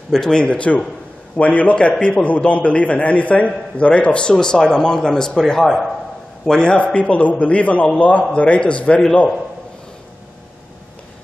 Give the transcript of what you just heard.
Between the two. When you look at people who don't believe in anything, the rate of suicide among them is pretty high. When you have people who believe in Allah, the rate is very low.